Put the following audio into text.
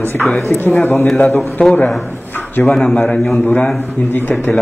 Municipio de Tiquina, donde la doctora Giovanna Marañón Durán indica que la